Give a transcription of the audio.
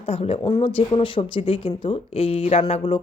তাহলে অন্য যে কোনো সবজি দিয়েই কিন্তু এই রান্নাগুলো।